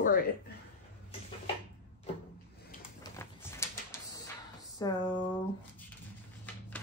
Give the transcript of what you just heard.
For it. So.